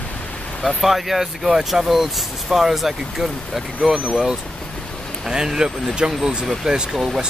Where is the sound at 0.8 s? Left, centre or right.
Centre.